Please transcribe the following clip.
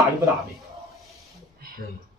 打就不打呗。对。